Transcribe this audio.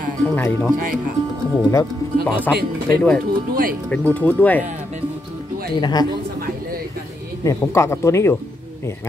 ข้างในเนาะ ใช่ค่ะ โอ้โหแล้วต่อ sub ได้ด้วย บลูทูธด้วย เป็นบลูทูธด้วย เป็นบลูทูธด้วย นี่นะฮะ ร่วมสมัยเลยตอนนี้ เนี่ยผมเกาะกับตัวนี้อยู่นี่เห็นไหม